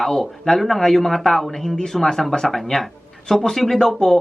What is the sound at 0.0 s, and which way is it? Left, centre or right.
Speech, centre.